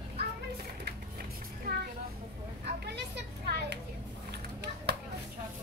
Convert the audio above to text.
I'm gonna surprise you.